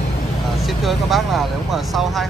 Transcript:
Xin thưa các bác là nếu mà sau hai